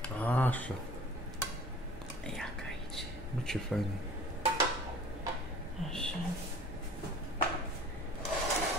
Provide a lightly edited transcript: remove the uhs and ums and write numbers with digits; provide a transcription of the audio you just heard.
Așa. Ia că aici. Bă, ce fain. Așa.